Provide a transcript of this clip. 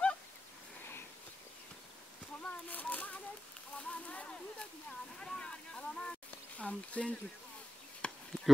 I'm 20.